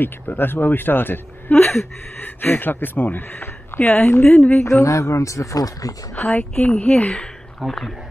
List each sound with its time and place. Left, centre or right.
0.0 s speech: left
4.3 s speech: centre
4.6 s speech: left
6.5 s speech: left
7.6 s speech: centre